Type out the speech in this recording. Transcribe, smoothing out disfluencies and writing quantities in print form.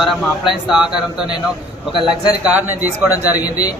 మా అప్లయన్స్ సహకారంతో నేను ఒక లగ్జరీ కార్ నేను తీసుకోవడం జరిగింది.